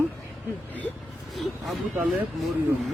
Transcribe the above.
Abu Taleb Mariam.